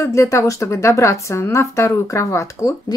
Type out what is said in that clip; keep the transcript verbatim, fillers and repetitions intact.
Для того, чтобы добраться на вторую кроватку.